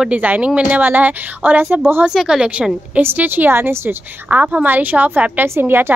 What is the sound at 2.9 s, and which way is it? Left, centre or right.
A woman's voice, right.